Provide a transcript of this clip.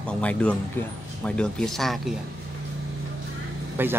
Ở ngoài đường kia, ngoài đường phía xa kia. Bây giờ.